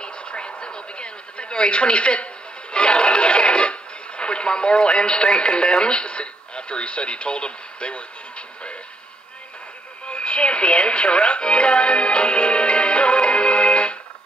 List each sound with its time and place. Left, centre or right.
0.0 s a sound: left
2.7 s music: left
4.2 s speech: left
10.0 s radio: left